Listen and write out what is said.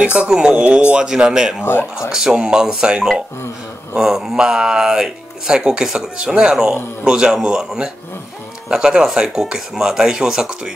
にかくもう大味なね、もうアクション満載の、まあ最高傑作でしょうね、ロジャー・ムーアのね、中では最高傑作、まあ代表作と。